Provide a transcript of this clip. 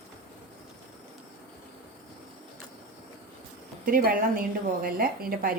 ഒത്തിരി വെള്ളം നീണ്ടു പോകല്ലേ, ഇതിന്റെ.